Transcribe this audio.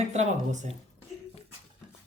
Trabajo, José.